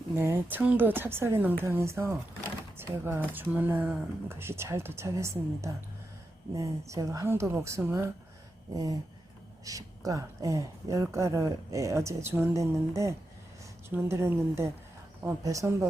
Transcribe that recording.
네, 청도 찹쌀이 농장에서 제가 주문한 것이 잘 도착했습니다. 네, 제가 황도 복숭아 10가, 10가를 어제 주문드렸는데 배송도.